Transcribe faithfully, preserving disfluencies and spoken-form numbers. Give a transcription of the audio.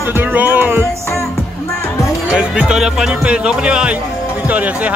To the road. There's Victoria funny face. Open your eye. Victoria, say hi.